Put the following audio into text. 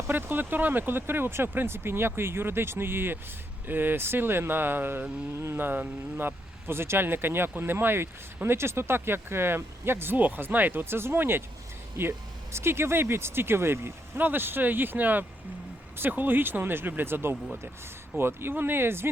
Перед колекторами, колектори взагалі, в принципі, ніякої юридичної сили на позичальника ніяку не мають. Вони чисто так, як з лоха, знаєте, оце дзвонять і скільки виб'ють, стільки виб'ють. Ну, але ж їхня психологічно вони ж люблять задовбувати. От. І вони.